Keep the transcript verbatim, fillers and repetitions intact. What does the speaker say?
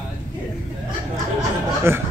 You can't do that.